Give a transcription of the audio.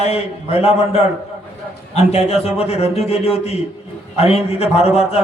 आहे महिला मंडळ आणि त्याच्यासोबत रंजू गेली होती आणि तिथे फारोफारचा.